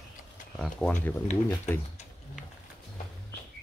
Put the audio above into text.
Và con thì vẫn bú nhiệt tình.